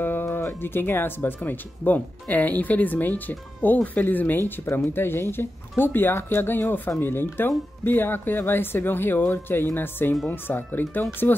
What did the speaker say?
De quem ganhasse, basicamente. Bom, infelizmente, ou felizmente para muita gente, o Byakuya ganhou, família. Então, Byakuya vai receber um rework aí na Senbon Sakura. Então, se